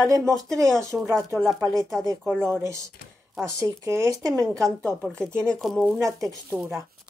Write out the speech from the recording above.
Ya les mostré hace un rato la paleta de colores, así que este me encantó porque tiene como una textura.